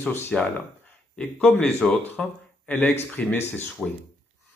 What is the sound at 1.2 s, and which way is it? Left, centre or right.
A man's voice, centre.